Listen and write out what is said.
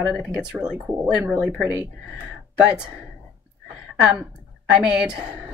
It. I think it's really cool and really pretty. But I made